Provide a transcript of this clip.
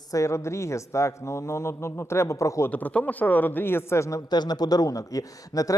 Цей Родрігес, так, ну треба проходити. При тому, що Родрігес це ж теж не подарунок. І не треба.